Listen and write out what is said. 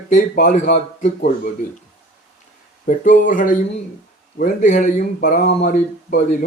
பாதுகாத்துக் கொள்வது. பெற்றோர்களையும் குழந்தைகளையும் பராமரிப்பதிலும்.